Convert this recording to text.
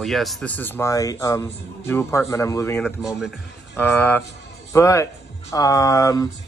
Yes, this is my new apartment I'm living in at the moment. But